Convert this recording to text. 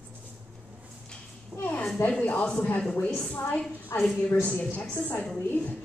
And then we also had the waist slide out of the University of Texas, I believe.